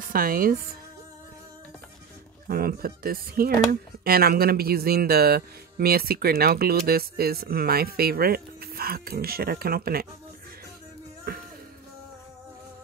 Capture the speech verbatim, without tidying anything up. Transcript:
Size. I'm gonna put this here, and I'm gonna be using the Mia Secret Nail Glue. This is my favorite. Fucking shit, I can't open it.